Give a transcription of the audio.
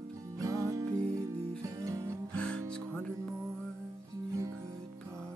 Not believing, squandered more than you could borrow.